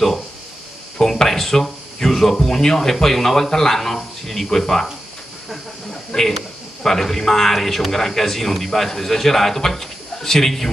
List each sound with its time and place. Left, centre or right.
0.9 s speech: centre
6.1 s a man's voice: centre